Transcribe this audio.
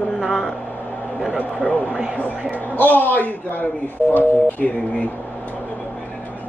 I'm not gonna curl my whole hair. Oh, you gotta be fucking kidding me.